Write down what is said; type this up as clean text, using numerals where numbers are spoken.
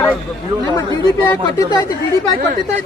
ನಿಮ್ಮ DDPI ಕೊಟ್ಟಿದ್ದಾಯ್ತು, DDPI ಕೊಟ್ಟಿದ್ದಾಯ್ತು.